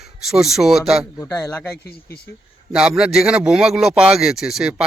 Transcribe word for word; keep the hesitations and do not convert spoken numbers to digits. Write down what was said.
শস্য তা গোটা এলাকায় কৃষি কৃষি। না, আপনার যেখানে বোমাগুলো পাওয়া গেছে সে।